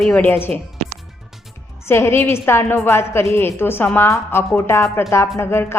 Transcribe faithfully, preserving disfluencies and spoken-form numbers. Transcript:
વળ્યા છે. શહેરી વિસ્તારનો વાત કરીએ તો સમા, અકોટા, પ્રતાપનગર.